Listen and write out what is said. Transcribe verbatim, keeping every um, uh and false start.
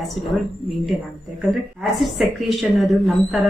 Acid level maintain ಆಗುತ್ತೆ. ಯಾಕಂದ್ರೆ acid secretion ಅದು ನಮ್ ತರ.